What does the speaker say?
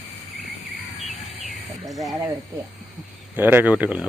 വേറെ വെട്ടിയ. വേറെയൊക്കെ വെട്ടി കളഞ്ഞു.